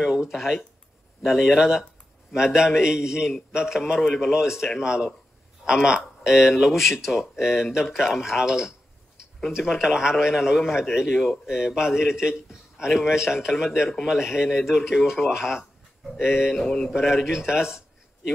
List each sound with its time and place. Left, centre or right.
0.0 s speech: centre
16.5 s mantra: centre
16.9 s speech: centre